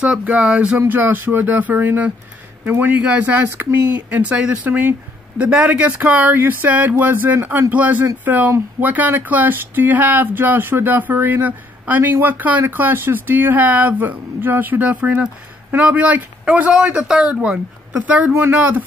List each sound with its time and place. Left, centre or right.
0.0 s speech: centre
0.7 s speech: right
5.4 s speech: centre
5.7 s speech: right